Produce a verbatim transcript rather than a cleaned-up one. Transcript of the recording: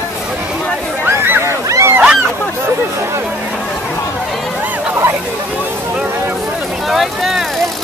Right there.